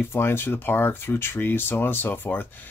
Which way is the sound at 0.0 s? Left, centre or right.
Left.